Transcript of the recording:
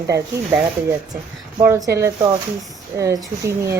আর কি বেড়াতে যাচ্ছে। বড় ছেলে তো অফিস ছুটি নিয়ে।